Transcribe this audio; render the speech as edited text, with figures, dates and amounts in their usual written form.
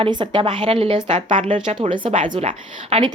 आणि सत्या बाहेर आलेले असतात पार्लरच्या थोडंसं बाजूला आणि.